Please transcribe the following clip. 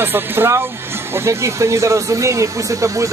От травм, от каких-то недоразумений, пусть это будет.